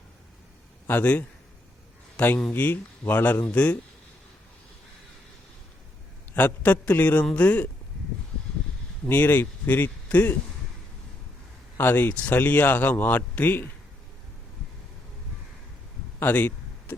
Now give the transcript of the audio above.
அது தங்கி வளர்ந்து இரத்தத்திலிருந்து நீரை பிரித்து அதை சளியாக மாற்றி அதை.